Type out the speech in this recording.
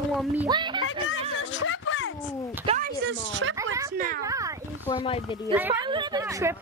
Want me? Wait, hey guys, there's triplets! Guys, there's triplets now. For my video. There's probably gonna be triplets.